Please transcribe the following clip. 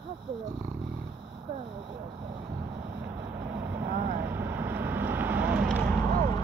Hopefully the fern will be okay. All right. Oh.